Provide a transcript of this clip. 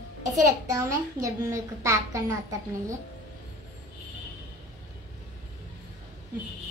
ऐसे रखता हूँ मैं जब मेरे को पैक करना होता है अपने लिए।